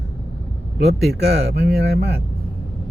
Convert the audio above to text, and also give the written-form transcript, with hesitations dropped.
รถติดก็ไม่มีอะไรมาก